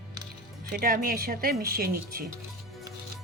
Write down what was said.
সেটা আমি এর সাথে মিশিয়ে নিচ্ছি।